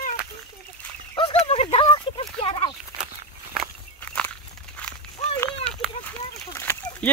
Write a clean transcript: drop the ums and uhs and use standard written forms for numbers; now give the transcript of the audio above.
उसको पकड़, दवा की तरफ जा रहा है। ओ ये की तरफ जा रहा है।